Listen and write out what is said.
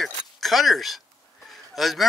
Cutters.